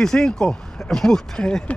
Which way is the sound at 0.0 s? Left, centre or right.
Centre.